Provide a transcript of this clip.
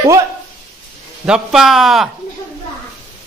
ओ धप्पा।